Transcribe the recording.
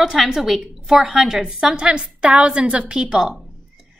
Times a week for hundreds, sometimes thousands of people.